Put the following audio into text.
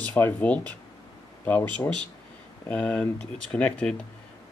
5 volt power source, and it's connected.